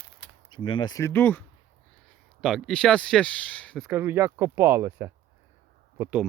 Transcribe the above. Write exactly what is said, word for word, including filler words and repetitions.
Щоб не на сліду. Так, і зараз ще ж скажу, як копалося потім.